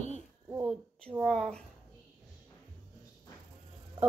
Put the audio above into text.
We will draw a